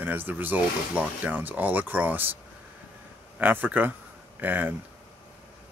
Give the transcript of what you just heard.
And as the result of lockdowns all across Africa and